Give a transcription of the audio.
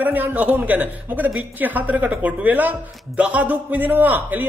කරන්නේ අන්න ඔවුන් ගැන. මොකද පිච්චි හතරකට කොටු වෙලා දහ දුක් විඳිනවා. එළිය.